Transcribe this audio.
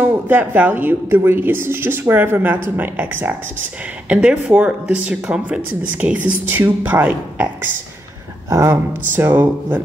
That value, the radius, is just wherever I'm at on my x-axis. And therefore, the circumference in this case is 2 pi x. So let